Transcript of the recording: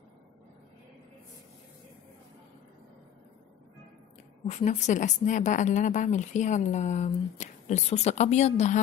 وفي نفس الأثناء بقى اللي أنا بعمل فيها الصوص الأبيض.